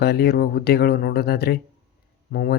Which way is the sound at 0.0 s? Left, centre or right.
Left.